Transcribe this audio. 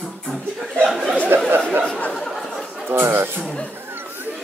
To je.